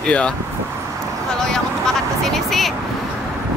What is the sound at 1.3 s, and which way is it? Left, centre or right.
Vehicle, centre.